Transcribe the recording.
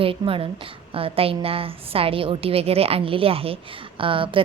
भेट म्हणून ताईंना साडी, ओटी वगैरे आणलेली आहे.